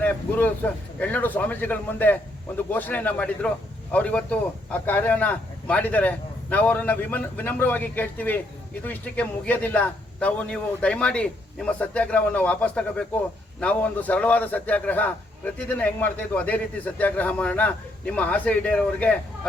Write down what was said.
ಗುರು ಎಳ್ನಾಡು ಸ್ವಾಮೀಜಿಗಳ ಮುಂದೆ ಒಂದು ಘೋಷಣೆಯನ್ನು ಮಾಡಿದರು. ಅವರು ಇವತ್ತು ಆ ಕಾರ್ಯವನ್ನು ಮಾಡಿದ್ದಾರೆ. ನಾವು ಅವರನ್ನು ವಿನಮ್ರವಾಗಿ ಕೇಳ್ತೀವಿ, ಇದು ಇಷ್ಟಕ್ಕೆ ಮುಗಿಯೋದಿಲ್ಲ. ನೀವು ದಯಮಾಡಿ ನಿಮ್ಮ ಸತ್ಯಾಗ್ರಹವನ್ನು ವಾಪಸ್ ತಗೋಬೇಕು. ನಾವು ಒಂದು ಸರಳವಾದ ಸತ್ಯಾಗ್ರಹ ಪ್ರತಿದಿನ ಹೆಂಗೆ ಮಾಡ್ತಾ ಇದ್ವು ಅದೇ ರೀತಿ ಸತ್ಯಾಗ್ರಹ ಮಾಡೋಣ. ನಿಮ್ಮ ಆಸೆ ಈಡೇರೋವರೆಗೆ.